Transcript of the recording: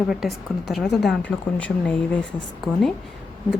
పెట్టేసుకున్న తర్వాత దాంట్లో కొంచెం నెయ్యి వేసేసుకొని ఇంకా.